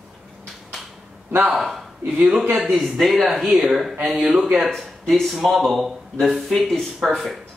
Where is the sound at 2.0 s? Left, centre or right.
Right.